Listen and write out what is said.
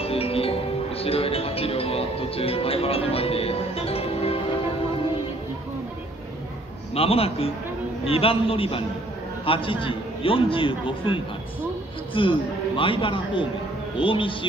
行き、後ろ入れ8両は途中米原止まりです。まもなく2番乗り場に8時45分発、普通米原方面近江。